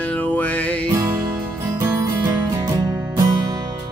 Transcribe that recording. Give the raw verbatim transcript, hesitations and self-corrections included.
Away.